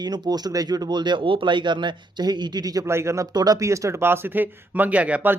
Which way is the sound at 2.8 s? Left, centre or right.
Right.